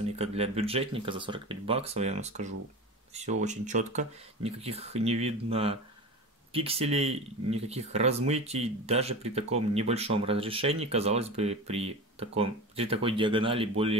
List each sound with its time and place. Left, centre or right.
0.0 s speech: centre